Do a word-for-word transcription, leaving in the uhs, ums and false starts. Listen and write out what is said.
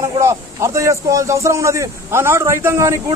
కూడా అర్థం చేసుకోవాల్సిన అవసరం ఉన్నది. ఆనాడు రైతాంగానికి కూడా.